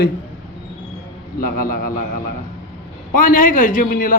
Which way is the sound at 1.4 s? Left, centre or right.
Left.